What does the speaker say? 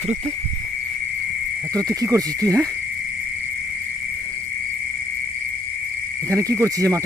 এত রাতে কি করছিস তুই? হ্যাঁ, এখানে কি করছিস? এই মাঠে?